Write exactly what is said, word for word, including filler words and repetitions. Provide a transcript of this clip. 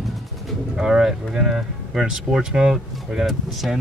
All right, we're gonna, we're in sports mode. We're gonna send.